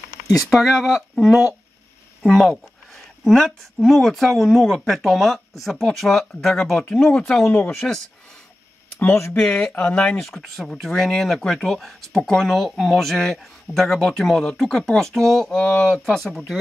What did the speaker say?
Изпарява, но малко. Над 0,05 Ома започва да работи. 0,06 може би е най-ниското съпротивление, на което спокойно може да работи мода. Тук просто това съпротивление